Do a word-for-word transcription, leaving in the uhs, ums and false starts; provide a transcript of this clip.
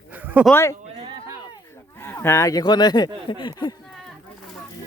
โอ้ย หากินคนเลย.